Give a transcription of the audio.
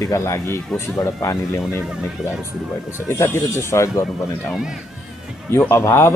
का लागि कोशीबाट पानी ल्याउने भन्ने कुराहरू सुरु भएको छ। यतातिर चाहिँ सहयोग गर्नुपर्ने ठाउँमा यो अभाव।